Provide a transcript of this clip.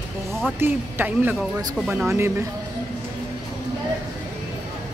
बहुत ही टाइम लगा होगा इसको बनाने में।